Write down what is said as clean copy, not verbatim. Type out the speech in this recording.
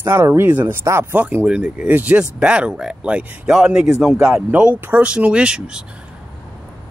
Not a reason to stop fucking with a nigga. It's just battle rap. Like, y'all niggas don't got no personal issues.